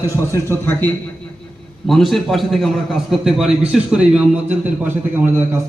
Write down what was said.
সচেষ্ট থাকি, মানুষের পাশে থেকে আমরা কাজ করতে পারি, বিশেষ করে ইমাম মসজিদের পাশে থেকে আমরা যারা কাজ।